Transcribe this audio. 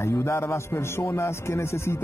Ayudar a las personas que necesitan.